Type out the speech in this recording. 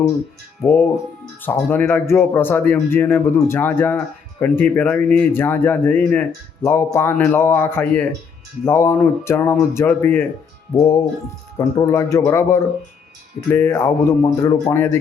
બહુ સાવધાની રાખજો. પ્રસાદી સમજી અને બધું જ્યાં જ્યાં કંઠી પહેરાવીને જ્યાં જ્યાં જઈને લાવો પાન ને લાવો આ ખાઈએ, લાવો આનું ચરણામૃત જળ પીએ, બહુ કંટ્રોલ રાખજો, બરાબર? એટલે આવું બધું મંત્રેલું પાણી આદિ.